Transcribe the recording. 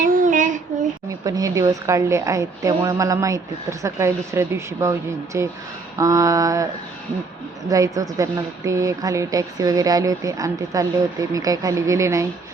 मी पण हे दिवस काढले आहेत, त्यामुळे मला माहिती आहे. तर सकाळी दुसऱ्या दिवशी भाऊजींचे जायचं होतं त्यांना, ते खाली टॅक्सी वगैरे आले होते आणि ते चालले होते. मी काही खाली गेले नाही.